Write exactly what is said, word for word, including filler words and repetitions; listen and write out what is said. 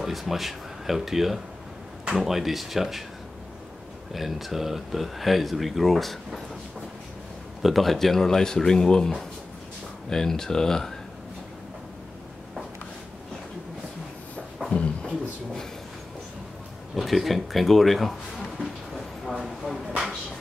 It's much healthier, no eye discharge, and uh, the hair is regrowth. The dog had generalized ringworm, and uh, hmm. Okay, can, can go already, huh?